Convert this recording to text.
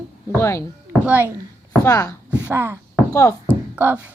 গইন। গইন। ফা। ফা। কফ। কফ।